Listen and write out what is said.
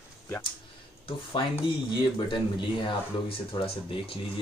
तो फाइनली ये बटन मिली है, आप लोग इसे थोड़ा सा देख लीजिए।